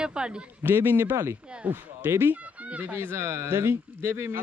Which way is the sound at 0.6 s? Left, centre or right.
Right.